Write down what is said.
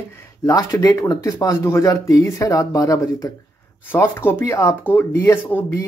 Last date 29/5/2023 है, रात 12 बजे तक। सॉफ्ट कॉपी आपको DSO